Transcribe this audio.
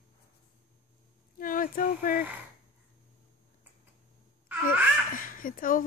No, it's over. It's over.